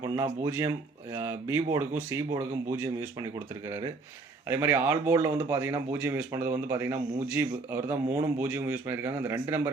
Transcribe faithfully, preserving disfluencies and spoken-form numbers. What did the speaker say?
அப்படின்னா பூஜ்ஜியம் B போர்டுக்கும் C போர்டுக்கும் பூஜ்ஜியம் யூஸ் பண்ணி கொடுத்துருக்காரு. அதே மாதிரி ஆல் போர்டில் வந்து பார்த்தீங்கன்னா பூஜ்ஜியம் யூஸ் பண்ணது வந்து பார்த்தீங்கன்னா முஜீப் அவர் தான் மூணும் பூஜ்ஜியம் யூஸ் பண்ணியிருக்காங்க. அந்த ரெண்டு நம்பர்.